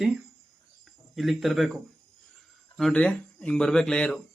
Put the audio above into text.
ಇಲ್ಲಿಗೆ ತರಬೇಕು ನೋಡ್ರಿ, ಹಿಂಗೆ ಬರ್ಬೇಕು ಲೇಯರು.